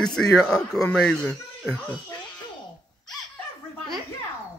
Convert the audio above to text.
You see your uncle amazing. Everybody yell.